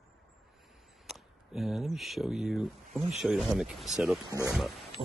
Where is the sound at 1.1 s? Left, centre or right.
Centre.